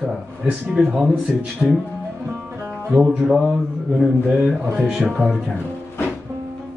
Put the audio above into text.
Eski bir hanı seçtim, yolcular önünde ateş yakarken.